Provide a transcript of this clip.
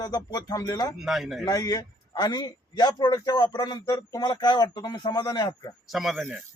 पोत थांबलेला नाही नाही. नाहीये. आणि या प्रोडक्टच्या वापरानंतर तुम्हाला काय वाटतं, तुम्ही समाधानी आहात का? समाधानी आहे.